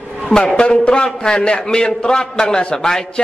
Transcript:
បើពឹងទ្រព្យថាអ្នកមានទ្រព្យដឹងតែសប្បាយ។